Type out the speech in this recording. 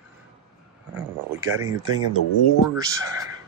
I don't know, we got anything in the wars?